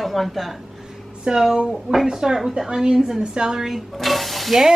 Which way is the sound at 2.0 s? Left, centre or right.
Centre.